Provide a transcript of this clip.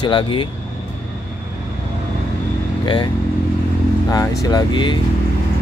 Isi lagi. Oke. Nah, isi lagi.